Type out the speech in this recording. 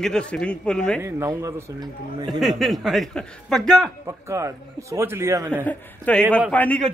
तो swimming pool में नहीं नहाऊंगा तो स्विमिंग पूल में ही नहाऊंगा। पक्का? पक्का सोच लिया मैंने। तो एक बार पानी को।